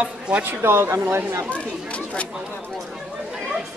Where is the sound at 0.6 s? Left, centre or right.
Right.